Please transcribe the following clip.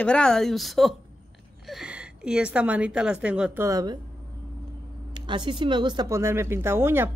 Quebrada de un solo. Y esta manita las tengo todas, ¿ves? Así sí me gusta ponerme pinta uña.